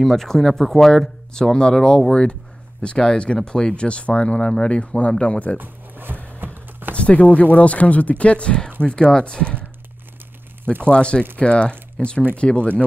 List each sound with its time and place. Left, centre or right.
0.0 s speech: centre; by 5.6 s left
5.6 s zipper: right
6.4 s a sound: right
7.0 s speech: left
10.6 s speech: right
10.9 s speech: left